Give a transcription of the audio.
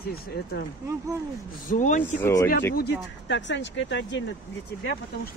Это зонтик у тебя будет. Так, Санечка, это отдельно для тебя, потому что.